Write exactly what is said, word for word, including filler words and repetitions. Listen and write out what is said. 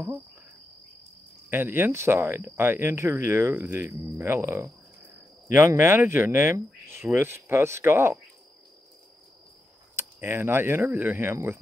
And inside, I interview the mellow young manager named Swiss Pascal. And I interview him with